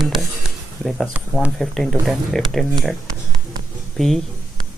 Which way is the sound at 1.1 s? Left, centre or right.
Right.